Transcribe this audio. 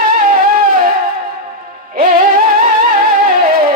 এ।